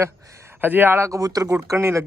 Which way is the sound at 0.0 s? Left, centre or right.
Centre.